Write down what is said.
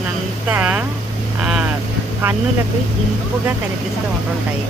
అంతా కన్నులకు ఇంపుగా కనిపిస్తూ ఉంటుంటాయి.